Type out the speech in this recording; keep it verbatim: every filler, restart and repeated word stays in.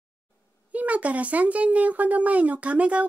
今からさんぜんねんほど前の亀ヶ